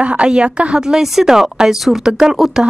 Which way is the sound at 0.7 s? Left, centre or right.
Centre.